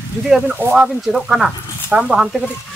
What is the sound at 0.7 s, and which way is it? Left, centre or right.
Speech, centre.